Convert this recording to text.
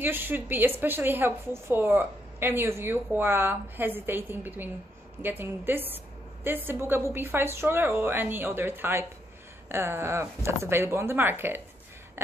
Should be especially helpful for any of you who are hesitating between getting this Bugaboo Bee5 stroller or any other type that's available on the market.